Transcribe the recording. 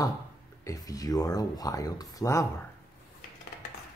Up if you're a wild flower.